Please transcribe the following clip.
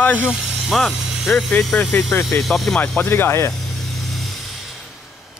Mano, perfeito, perfeito, perfeito. Top demais. Pode ligar, Rê.